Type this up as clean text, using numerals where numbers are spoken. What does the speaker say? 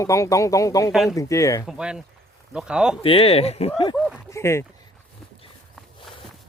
ต้องต้องต้องต้องต้องถึงเจ ผมเป็นนกเขา เจ.